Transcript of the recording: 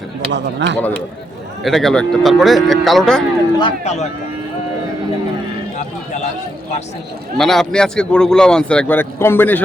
বলা যাবে না। বলা যাবে না। এটা গেল একটা। তারপরে কালোটা? ব্ল্যাক কালো একটা। আপনি পার্সেন্ট। মানে আপনি আজকে গরুগুলো আনছেন একবারে কম্বিনেশন।